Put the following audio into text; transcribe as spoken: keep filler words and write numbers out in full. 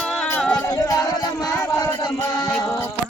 నీకు.